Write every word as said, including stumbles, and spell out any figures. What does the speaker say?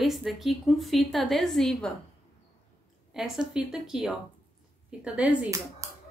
Esse daqui com fita adesiva. Essa fita aqui, ó, fita adesiva.